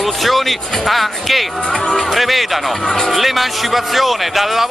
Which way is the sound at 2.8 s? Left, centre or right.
Centre.